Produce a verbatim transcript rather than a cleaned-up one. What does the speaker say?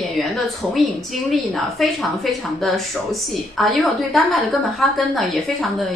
演员的从影经历呢，非常非常的熟悉啊，因为我对丹麦的哥本哈根呢也非常的。